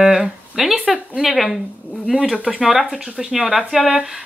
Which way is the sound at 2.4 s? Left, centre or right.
Centre.